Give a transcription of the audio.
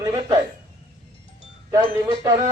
निमित्त आहे, त्या निमित्तानं.